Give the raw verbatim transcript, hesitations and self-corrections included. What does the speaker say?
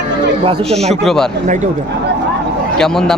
শুক্রবার। কেমন দাম?